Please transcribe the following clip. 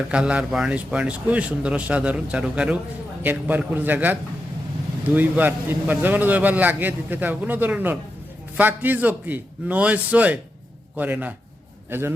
Colour varnish varnish খুবই সুন্দর, অসাধারণ চারুকারু। একবার কোন জায়গা দুইবার তিনবার যখন দুইবার লাগে দিতে থাকো, কোনো ধরনের ফাঁকি জকি নয় ছয় করে না। এজন্য।